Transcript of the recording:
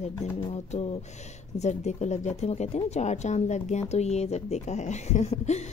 जर्दे में हो तो जर्दे को लग जाते हैं, वो कहते हैं ना चार चांद लग गए हैं, तो ये जर्दे का है।